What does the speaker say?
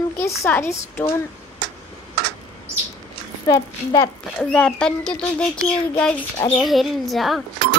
के सारे stone weapon के तो देखिए गाइस, अरे हिल जा।